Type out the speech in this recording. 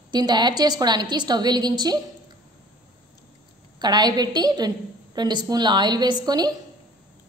దీన్ని తయారు చేసుకోవడానికి స్టవ్ వెలిగించి కడాయి పెట్టి 2 స్పూన్ల ఆయిల్ వేసుకొని.